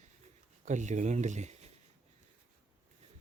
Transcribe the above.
കല്ലുകൾ കണ്ടില്ലേ?